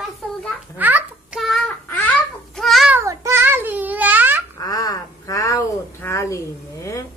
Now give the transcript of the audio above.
आप खाओ थाली में। आप खाओ थाली में।